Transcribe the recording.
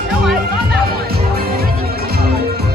No, I saw that one.